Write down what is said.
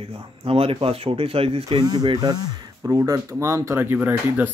हमारे पास छोटे साइज़ के इंक्यूबेटर, ब्रूडर, तमाम तरह की वैरायटी।